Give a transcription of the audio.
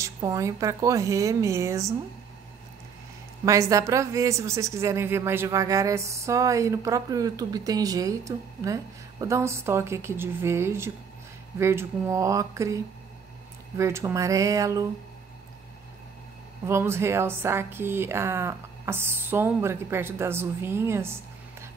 Põe para correr mesmo. Mas dá pra ver, se vocês quiserem ver mais devagar, é só ir no próprio YouTube, tem jeito, né? Vou dar uns toques aqui de verde, verde com ocre, verde com amarelo. Vamos realçar aqui a sombra aqui perto das uvinhas.